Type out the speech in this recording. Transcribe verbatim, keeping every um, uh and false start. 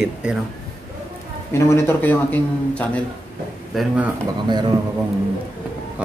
Ayan o. Minomonitor ko yung aking channel. Dahil nga baka mayroon akong.